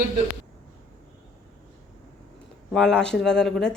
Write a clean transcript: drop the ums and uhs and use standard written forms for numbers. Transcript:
వాళ్ళ ఆశీర్వాదాలు కూడా.